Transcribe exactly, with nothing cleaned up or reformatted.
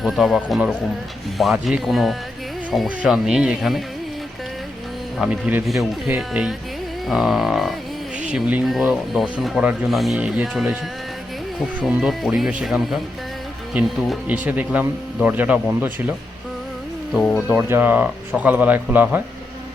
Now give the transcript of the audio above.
বা কোনো রকম বাজে কোনো সমস্যা নেই এখানে। আমি ধীরে ধীরে উঠে এই শিবলিঙ্গ দর্শন করার জন্য আমি এগিয়ে চলেছি। খুব সুন্দর পরিবেশ এখানকার, কিন্তু এসে দেখলাম দরজাটা বন্ধ ছিল। তো দরজা সকালবেলায় খোলা হয়।